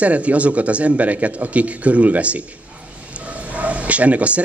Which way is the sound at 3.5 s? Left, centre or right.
Right.